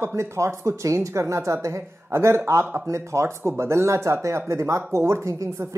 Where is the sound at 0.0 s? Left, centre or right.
Right.